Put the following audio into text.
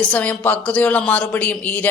അതേസമയം പക്വതയുള്ള മറുപടിയും ഈ.